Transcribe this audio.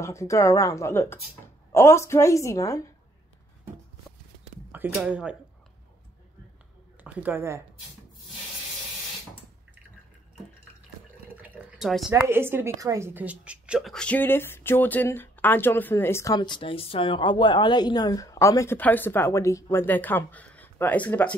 I could go around, like, look. Oh, that's crazy, man. I could go, like, I could go there. So today is going to be crazy because Judith, Jordan and Jonathan is coming today. So I'll let you know. I'll make a post about when they come. But it's about to